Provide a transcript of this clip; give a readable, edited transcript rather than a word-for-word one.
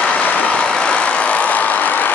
(no speech)